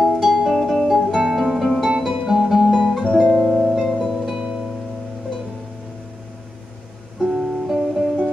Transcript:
(no speech)